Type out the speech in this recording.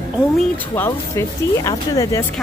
Only $12.50 after the discount.